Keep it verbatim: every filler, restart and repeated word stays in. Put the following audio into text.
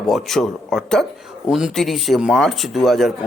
বছর, অর্থাৎ উনতিরিশে মার্চ দু হাজার।